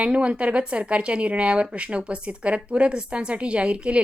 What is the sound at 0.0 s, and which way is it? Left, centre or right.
Speech, right.